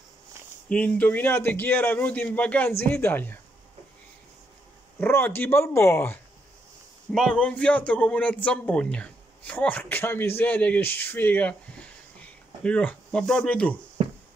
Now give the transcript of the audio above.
Indovinate chi era venuto in vacanza in Italia? Rocky Balboa, ma gonfiato come una zampogna. Porca miseria, che sfiga! Dico, ma proprio tu.